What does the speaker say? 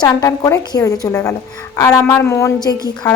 চান টান করে খেয়ে হয়ে চলে গেল। আর আমার মন যে কি খারাপ।